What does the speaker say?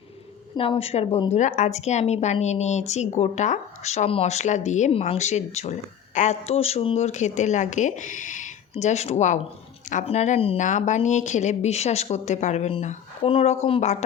নমস্কার বন্ধুরা, আজকে আমি বানিয়ে নিয়েছি গোটা সব মশলা দিয়ে মাংসের ঝোল। এত সুন্দর খেতে লাগে, জাস্ট ওয়াও। আপনারা না বানিয়ে খেলে বিশ্বাস করতে পারবেন না। কোনো রকম বাটা।